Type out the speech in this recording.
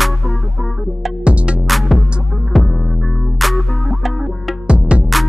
(no speech)